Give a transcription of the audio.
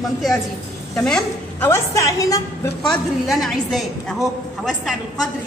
المنطقة دي، تمام. أوسع هنا بالقدر اللي أنا عايزاه اهو، هوسع بالقدر.